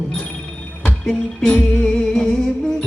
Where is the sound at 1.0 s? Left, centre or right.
Centre.